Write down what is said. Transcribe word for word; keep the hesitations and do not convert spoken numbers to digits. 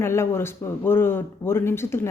நல்லா ஒரு ஒரு ஒரு நிமிஷத்துக்கு.